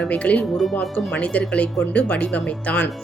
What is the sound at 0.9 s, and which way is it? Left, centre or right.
Speech, left.